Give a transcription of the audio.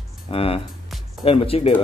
Đây là một chiếc.